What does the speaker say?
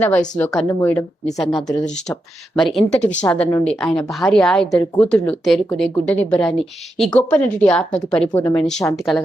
వయసులో కన్నుమూయడం నిజంగా దురదృష్టం. మరి ఇంతటి విషాదం నుండి ఆయన భార్య, ఇద్దరు కూతుళ్లు తేరుకునే గుడ్డ నిబ్బరాన్ని, ఈ గొప్ప నటుడి ఆత్మకి పరిపూర్ణమైన శాంతి.